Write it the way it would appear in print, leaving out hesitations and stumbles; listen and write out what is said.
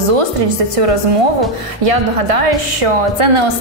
Зустріч, за цю розмову. Я гадаю, що це не